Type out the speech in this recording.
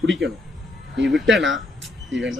பிடிக்கணும். நீ விட்டேனா இவன்.